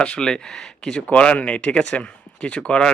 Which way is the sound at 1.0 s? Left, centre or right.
Left.